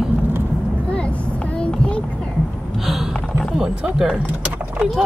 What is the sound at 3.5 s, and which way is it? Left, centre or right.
Speech, centre.